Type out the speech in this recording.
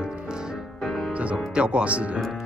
这种吊挂式的。